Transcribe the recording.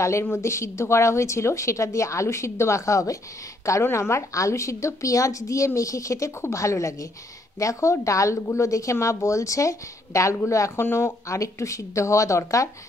ডালের মধ্যে সিদ্ধ করা হয়েছিল সেটা দিয়ে আলু সিদ্ধ মাখা হবে, কারণ আমার আলু সিদ্ধ পেঁয়াজ দিয়ে মেখে খেতে খুব ভালো লাগে। দেখো ডালগুলো দেখে মা বলছে ডালগুলো এখনও আরেকটু সিদ্ধ হওয়া দরকার।